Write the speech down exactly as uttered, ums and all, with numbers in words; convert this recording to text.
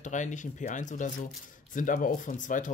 drei, nicht ein P eins oder so, sind aber auch von zweitausend.